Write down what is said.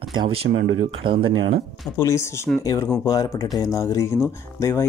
അത്യാവശ്യം വേണ്ട ഒരു ഘടകം തന്നെയാണ്. അപ്പോൾ ഈ സെഷൻ ഏവർക്കും ഉപകാരപ്പെടട്ടെ എന്ന് ആഗ്രഹിക്കുന്നു. ദയവായി.